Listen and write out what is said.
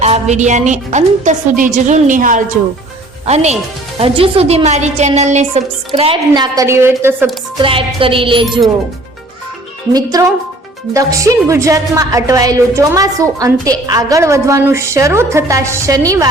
આ વિડીયાને અંત સુધી જરૂર નિહાળજો અને હજુ સુધી મારી ચેનલને સબસ્ક્રાઇબ ના કરી હોય તો સબસ્ક્રાઇબ કરી લેજો. મિત્રો, દક્ષિણ ગુજરાતમાં અટવાયેલું ચોમાસું અંતે આગળ વધવાનું શરૂ થતા શનિવાર.